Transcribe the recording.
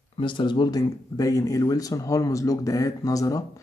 مستر سبولدينج بين إيه لويلسون؟ هولمز looked at نظر.